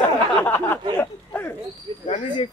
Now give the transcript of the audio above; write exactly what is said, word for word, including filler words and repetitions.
Janhvi ji.